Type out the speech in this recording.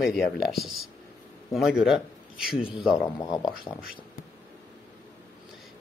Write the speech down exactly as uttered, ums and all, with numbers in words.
Eləyə bilərsiniz. Ona görə ikiyüzlü davranmağa başlamışdı.